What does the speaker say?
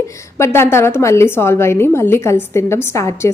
But దాని తర్వాత మళ్ళీ సాల్వ్ అయినాయి, మళ్ళీ కలిసి తినడం స్టార్ట్.